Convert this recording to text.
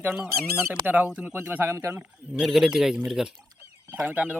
मित्रांनो. आणि नंतर मित्रांनो राहू, तुम्ही कोणती पण सांगा मित्रांनो. मिरगल येते काय मिरगल. सांगा मित्रांनो.